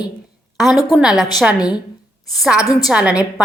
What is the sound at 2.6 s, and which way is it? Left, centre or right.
Speech, left.